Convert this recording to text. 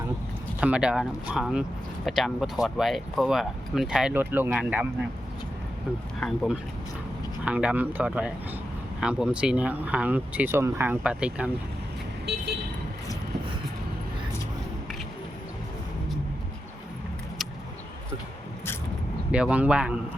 ธรรมดานะหางประจำก็ถอดไว้ เพราะว่ามันใช้รถโรงงานดำนะครับ หางผม หางดำถอดไว้ หางผมสีเนี้ยหางสีส้มหางปาติกครับ เดี๋ยวว่างๆ